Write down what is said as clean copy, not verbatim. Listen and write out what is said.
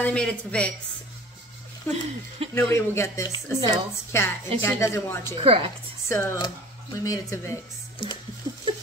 Made it to Vicks. Nobody will get this except Kat, and Kat doesn't watch it. Correct. So we made it to Vicks.